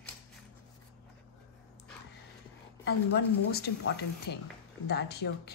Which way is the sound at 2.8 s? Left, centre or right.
Left.